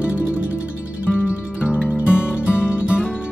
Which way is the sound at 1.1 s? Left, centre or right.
Left.